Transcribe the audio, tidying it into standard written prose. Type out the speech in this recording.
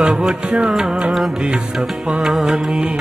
वो चांदी सा पानी।